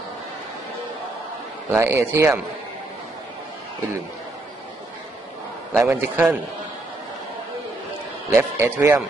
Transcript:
Right atrium ลืม Right ventricle Left atrium.